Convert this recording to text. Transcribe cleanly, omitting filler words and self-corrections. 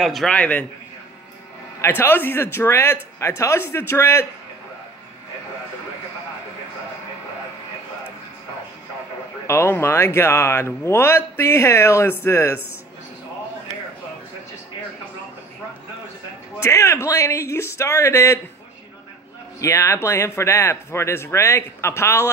Driving. I told you he's a threat. I told you he's a threat. Oh my God. What the hell is this? This is all air, folks. That's just air coming off the front nose of that 12. Damn it, Blaney. You started it. Yeah, I blame him for that. For this wreck. Apollo.